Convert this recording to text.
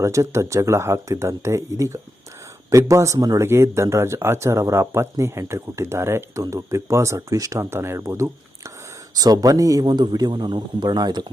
ರಜತ್ ಜಗಳ ಹಾಕ್ತಿದ್ದಂತೆ ಇದೀಗ big boss ಮನೆಯೊಳಗೆ ಧನರಾಜ್ ಆಚಾರ್ ಅವರ ಪತ್ನಿ ಎಂಟ್ರಿ ಕೊಟ್ಟಿದ್ದಾರೆ. ಇದೊಂದು big boss twist ಅಂತಾನೆ ಹೇಳ್ಬೋದು. ಸೊ ಬನ್ನಿ, ಈ ಒಂದು ವಿಡಿಯೋವನ್ನು ನೋಡ್ಕೊಂಬರೋಣ. ಇದಕ್ಕೂ.